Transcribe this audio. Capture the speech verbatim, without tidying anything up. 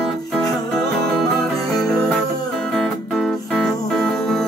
Hello, my neighbor. Oh.